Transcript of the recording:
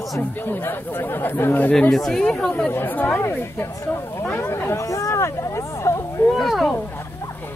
No, I didn't get See how much brighter it gets so fast. God, that is so wow.